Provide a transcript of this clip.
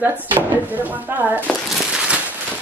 That's stupid. Didn't want that.